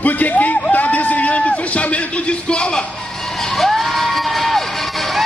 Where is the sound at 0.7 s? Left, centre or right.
Left; by 5.2 s centre.